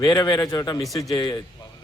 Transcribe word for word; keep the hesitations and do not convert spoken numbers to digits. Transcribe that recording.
వేరే వేరే చోట మిస్యూజ్.